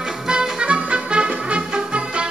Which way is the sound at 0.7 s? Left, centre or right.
Right.